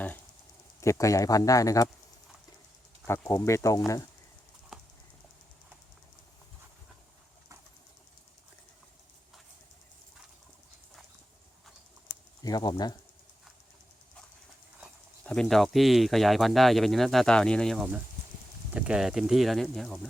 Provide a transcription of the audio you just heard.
เก็บขยายพันธุ์ได้นะครับ ผักขมเบตงนะ นี่ครับผมนะ ถ้าเป็นดอกที่ขยายพันธุ์ได้จะเป็นหน้าตาแบบนี้นะเนี่ยผมนะ จะแก่เต็มที่แล้วเนี่ยผมนะ